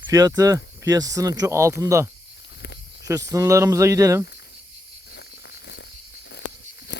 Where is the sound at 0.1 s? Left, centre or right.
Centre.